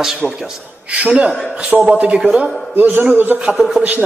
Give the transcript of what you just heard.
Расшифровка si. Shuni hisobotiga ko'ra o'zini o'zi qatl qilishni.